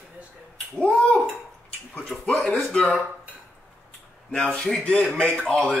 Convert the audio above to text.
It is good. Woo! You put your foot in this girl. Now, she did make all of